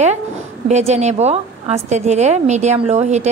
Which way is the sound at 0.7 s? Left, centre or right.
Right.